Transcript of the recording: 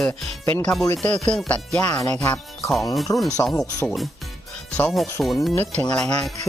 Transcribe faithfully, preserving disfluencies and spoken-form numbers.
เป็นคาร์บูเรเตอร์เครื่องตัดหญ้านะครับของรุ่น สองหกศูนย์ สองหกศูนย์ นึกถึงอะไรฮะ